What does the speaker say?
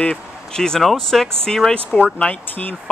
She's an 06 Sea Ray Sport 19.5.